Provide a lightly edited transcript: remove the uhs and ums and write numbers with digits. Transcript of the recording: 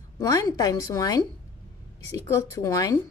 1 times 1 is equal to 1.